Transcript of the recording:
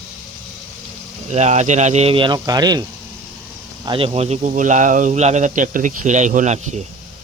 એટલે આજે ને આજે એનો કાઢીને આજે હોજુકું એવું લાગે તો ટ્રેક્ટરથી ખેડાઈ હો નાખીએ.